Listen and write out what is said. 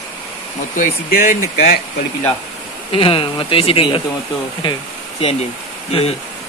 Motor accident dekat Kuala Pilah. Motor accident. Motor. Kesian dia. Dia.